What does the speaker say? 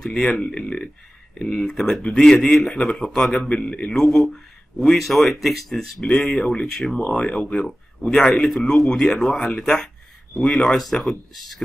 اللي هي التمدديه دي اللي إحنا بنحطها جنب اللوجو، وسواء ال text display أو ال HMI أو غيره. ودي عائلة اللوجو ودي أنواعها اللي تحت. ولو عايز تاخد.